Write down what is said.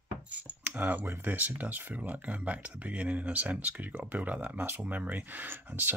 With this, it does feel like going back to the beginning in a sense, because you've got to build up that muscle memory and